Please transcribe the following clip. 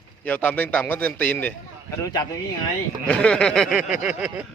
เอี่ยวต่ำเต็งต่ำก็เต็มตีนดิ กระโดดจับตรงนี้ไง